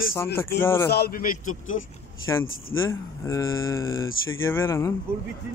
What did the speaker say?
Santa Clara Duygusal bir mektuptur. Kentinde Che Guevara'nın.